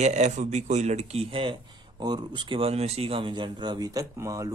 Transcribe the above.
है, F भी कोई लड़की है, और उसके बाद में सी का हमें जेंडर अभी तक मालूम।